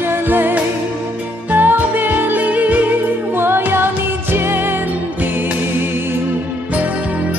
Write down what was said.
着泪道别离，我要你坚定。